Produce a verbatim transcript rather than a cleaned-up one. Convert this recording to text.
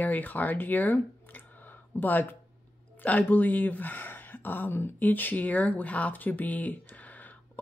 Very hard year, but I believe um, each year we have to be